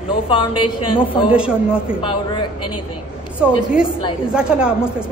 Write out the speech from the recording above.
No foundation. No foundation, nothing. Powder, anything. So this is actually our most expensive.